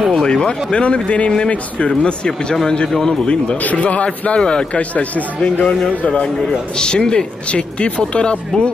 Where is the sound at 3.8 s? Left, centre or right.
Left.